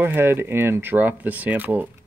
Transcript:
Go ahead and drop the sample